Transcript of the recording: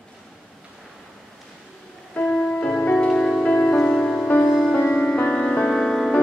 (no speech)